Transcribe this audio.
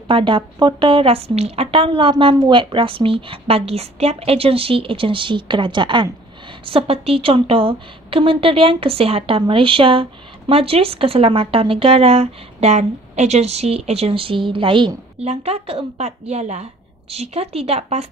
Pada portal rasmi atau laman web rasmi bagi setiap agensi-agensi kerajaan. Seperti contoh, Kementerian Kesihatan Malaysia, Majlis Keselamatan Negara dan agensi-agensi lain. Langkah keempat ialah jika tidak pasti